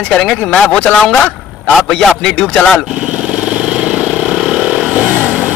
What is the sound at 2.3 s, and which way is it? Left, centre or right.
Speech, left.